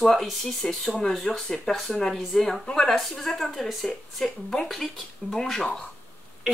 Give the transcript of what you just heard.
Soit ici c'est sur mesure, c'est personnalisé, hein. Donc voilà, si vous êtes intéressé, c'est Bon Clic, Bon Genre.